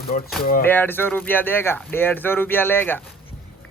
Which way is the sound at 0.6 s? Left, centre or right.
Centre.